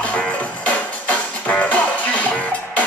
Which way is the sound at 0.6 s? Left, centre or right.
Left.